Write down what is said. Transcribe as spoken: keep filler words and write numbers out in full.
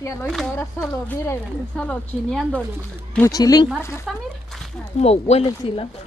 Tía Loisa ahora solo, mire, solo chineando el Muchilín. Marca está, mire. Como huele el cilantro.